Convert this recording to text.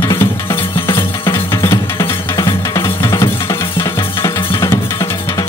(no speech)